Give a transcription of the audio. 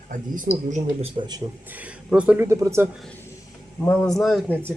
А дійсно дуже небезпечно. Просто люди про це мало знають, не.